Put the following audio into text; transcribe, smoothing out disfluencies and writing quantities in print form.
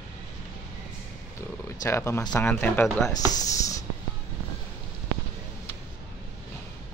Tuh, cara pemasangan tempered glass.